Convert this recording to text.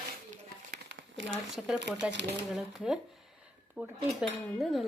இப்போ நாட்டு சர்க்கரை போட்டாச்சு வேணுங்கிற அளவுக்கு போட்டுட்டு இப்போ இதை வந்து நல்லா.